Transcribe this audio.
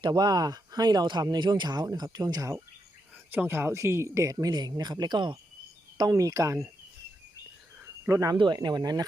แต่ว่าให้เราทำในช่วงเช้านะครับ ช่วงเช้าที่แดดไม่แรงนะครับ และก็ ต้องมีการ รดน้ำด้วยในวันนั้นนะ